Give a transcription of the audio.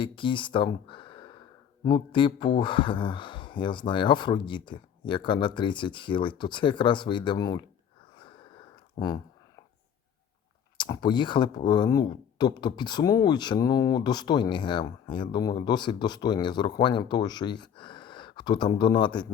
Якісь там, ну, типу, я знаю, Афродіти, яка на 30 хилить, то це якраз вийде в нуль. Поїхали, ну, тобто, підсумовуючи, ну, достойний гем. Я думаю, досить достойний, з урахуванням того, що їх хто там донатить.